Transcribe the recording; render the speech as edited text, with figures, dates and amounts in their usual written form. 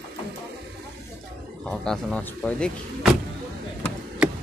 Orqasini ochib qo'ydik.